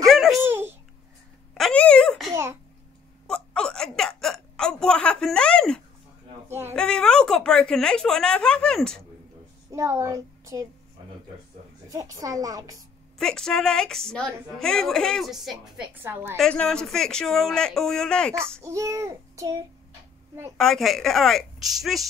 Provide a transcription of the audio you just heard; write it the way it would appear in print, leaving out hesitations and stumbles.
Goodness. And you? Yeah. What happened then? Yeah. If you've all got broken legs, what on earth happened? No one to fix our legs. Fix their legs? No, Who? To fix our legs. There's no one to fix all your legs. But you two. Okay, all right. Swish.